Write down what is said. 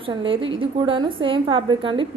లేదు. ఇది కూడాను సేమ్ ఫ్యాబ్రిక్ అండి.